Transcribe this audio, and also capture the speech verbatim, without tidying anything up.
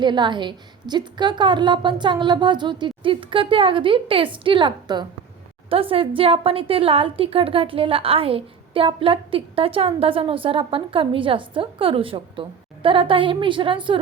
आहे. जितकं कारलं आपण चांगलं भाजू तितकं ते अगदी टेस्टी लागतं. तसेच जे आपण इथे लाल तिखट घातलेलं आहे ते आपल्या तिखटाच्या अंदाजानुसार आपण कमी जास्त करू शकतो. तर आता हे मिश्रण सुरू.